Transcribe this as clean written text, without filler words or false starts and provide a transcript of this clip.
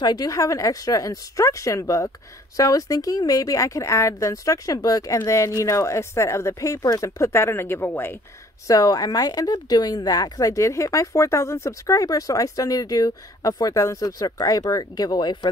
So I do have an extra instruction book. So I was thinking maybe I could add the instruction book and then, you know, a set of the papers and put that in a giveaway. So I might end up doing that because I did hit my 4,000 subscribers. So I still need to do a 4,000 subscriber giveaway for